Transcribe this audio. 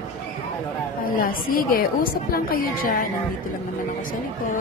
Ala, sige, usap lang kayo dyan. Nandito lang naman ako sa likod.